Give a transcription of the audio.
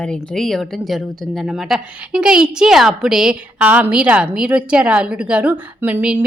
Entry ఇవ్వటం జరుగుతుందన్నమాట. ఇంకా ఇచ్చి అప్పుడే మీరా, మీరు వచ్చారా అల్లుడు గారు?